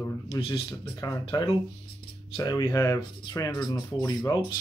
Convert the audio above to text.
The resistor, the current total. So we have 340 volts.